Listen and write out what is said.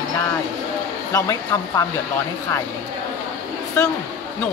ได้ เราไม่ทำความเดือดร้อนให้ใคร ซึ่งหนู